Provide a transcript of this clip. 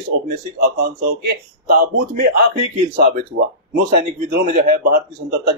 औपनिवेशिक आकांक्षाओं के ताबूत में आखिरी कील साबित हुआ। नौसैनिक विद्रोह ने जो है भारत की स्वतंत्रता।